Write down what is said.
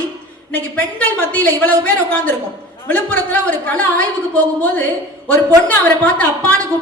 இன்னைக்கு பெண்கள் மத்தியில இவ்வளவு பேர் உட்கார்ந்து இருக்கோம். விழுப்புரத்துல ஒரு கள ஆய்வுக்கு போகும்போது ஒரு பொண்ணு அவரை பார்த்து அப்பான்னு.